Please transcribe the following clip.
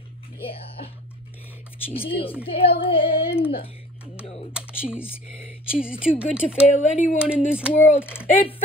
Yeah. If cheese fail him. No, cheese is too good to fail anyone in this world. It